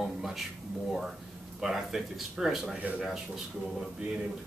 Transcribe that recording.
Much more. But I think the experience that I had at Asheville School of being able to